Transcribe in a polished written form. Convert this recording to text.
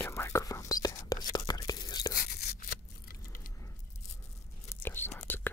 New microphone stand, I still gotta get used to it. Guess that's good.